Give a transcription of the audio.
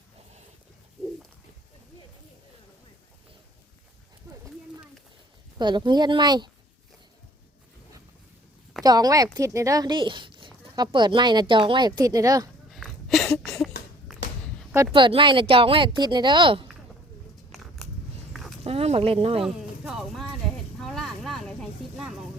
เปิดโรงเรียนใหม่ จองไว้อาทิตย์นี่เด้อดิ เขาเปิดใหม่นะจองไว้อาทิตย์นี่เด้อ เปิดใหม่นะจองไว้อาทิตย์นี่เด้อ อ้าหมักเล่นหน่อย ต้องถอกมาเดี๋ยวเห็ดเฮาล่างล่างเดี๋ยวให้ซิดน้ำออก